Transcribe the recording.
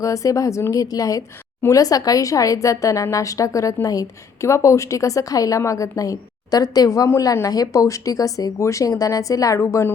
असे भाजून घेतले आहेत. मुलं सकाळी शाळेत जाताना नाश्ता करत नाहीत किंवा पौष्टिक असं खायला मागत नाहीत, तर तेव्हा मुलांना हे पौष्टिक असे गूळ शेंगदाण्याचे लाडू बनवून.